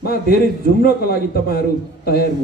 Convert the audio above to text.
धेरै झुम्नको लागि तपाईँहरू तयार।